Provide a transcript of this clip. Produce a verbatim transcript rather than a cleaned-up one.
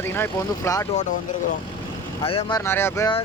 பார்த்தீங்கன்னா இப்போ வந்து ஃப்ளாட் ஓட்ட வந்திருக்கிறோம். அதே மாதிரி நிறையா பேர்.